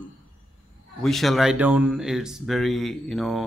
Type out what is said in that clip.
We shall write down its very, you know,